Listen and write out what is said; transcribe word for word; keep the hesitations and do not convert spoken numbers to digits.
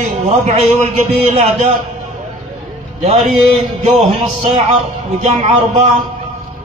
وربعي والقبيلة دار دارين جوهم الصيعر وجمع عربان.